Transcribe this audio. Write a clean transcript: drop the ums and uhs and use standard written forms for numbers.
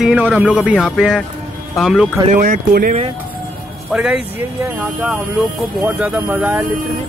और हम लोग अभी यहाँ पे हैं, हम लोग खड़े हुए हैं कोने में। और गाइस यही है यहाँ का, हम लोग को बहुत ज़्यादा मज़ा आया लिटरली।